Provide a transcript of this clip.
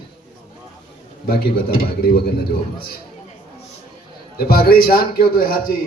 બાકી બધા પાઘડી વગરના જોવા મળશે. એટલે પાઘડી શાન કયો તો સાચી.